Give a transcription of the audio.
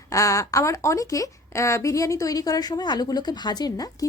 আবার অনেকে বিরিয়ানি তৈরি করার সময় আলুগুলোকে ভাজেন না।